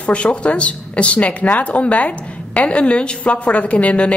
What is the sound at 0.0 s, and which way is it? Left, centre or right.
Speech, left.